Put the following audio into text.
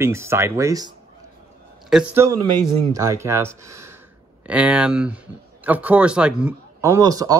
being sideways. It's still an amazing diecast. And of course, like almost all